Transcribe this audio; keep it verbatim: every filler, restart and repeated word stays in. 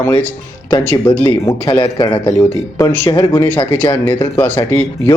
त्यामुळेच त्यांची बदली मुख्यालयात करण्यात आली होती. पण शहर गुन्हे शाखेच्या नेतृत्वासाठी.